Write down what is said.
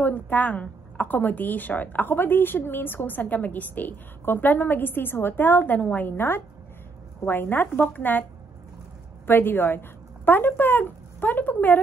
Kang accommodation. Accommodation means kung saan ka mag-stay. Kung plan mo mag-stay sa hotel, then why not? Why not book not? Pwede yun. Paano pag meron